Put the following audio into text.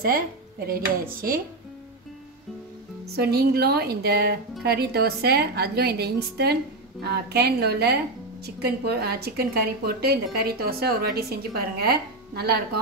Ready ஆயிடுச்சு. So நீங்களும் இந்த கறி தோசை, அதுலேயும் இந்த இன்ஸ்டன்ட் கேனில் உள்ள சிக்கன் கறி போட்டு இந்த கறி தோசை ஒரு வாட்டி செஞ்சு பாருங்கள், நல்லாயிருக்கும்.